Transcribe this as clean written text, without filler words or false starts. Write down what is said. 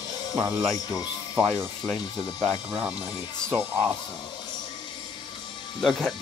I like those fire flames in the background, man. It's so awesome. Look at